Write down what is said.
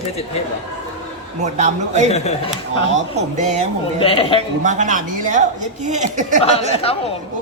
ใช่เจ็ดเทพเหรอ หนวดดำด้วยเอ้ย อ๋อ ผมแดง ผมแดง โอ้มาขนาดนี้แล้วเย็ดเข้ มาเลยครับผม